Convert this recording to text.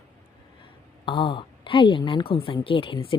อ๋อ ถ้าอย่างนั้นคงสังเกตเห็นสิ